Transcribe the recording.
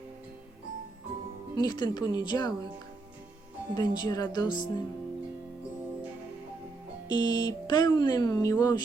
Niech ten poniedziałek będzie radosnym i pełnym miłości.